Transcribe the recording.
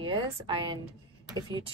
Years, and if you